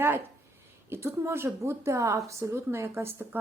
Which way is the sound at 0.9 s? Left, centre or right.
Right.